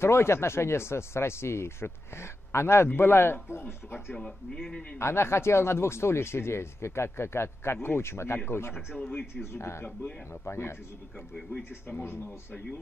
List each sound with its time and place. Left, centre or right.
0.0 s speech: left
11.5 s speech: left